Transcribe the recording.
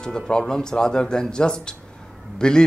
To the problems rather than just believe.